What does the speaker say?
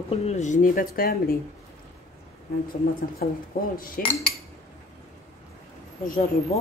كل الجنيبات كاملين. هانتوما تنخلط كلشي وجربوا.